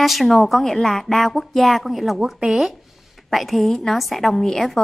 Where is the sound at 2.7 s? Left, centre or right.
Centre.